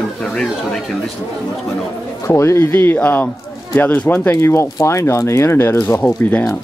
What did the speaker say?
The radio so they can listen to what's going on. Cool. Yeah, there's one thing you won't find on the internet is a Hopi dance.